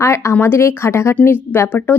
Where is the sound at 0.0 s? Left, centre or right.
Left.